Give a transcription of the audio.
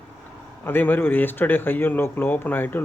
அதே மாதிரி ஒரு yesterday high and லோக்குள்ள open ஆகிட்டு.